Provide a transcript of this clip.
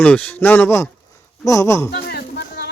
মানুষ। না না, বহ বহ বহ।